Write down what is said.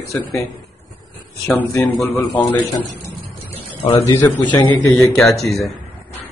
सकते हैं शम्सदीन बुलबुल फाउंडेशन, और अदी से पूछेंगे कि ये क्या चीज़ है।